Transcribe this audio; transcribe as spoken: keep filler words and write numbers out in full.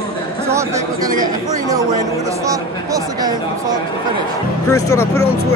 So I think we're going to get a three nil win. We're going to start boss the game from start to finish. Chris John, I put it on Twitter.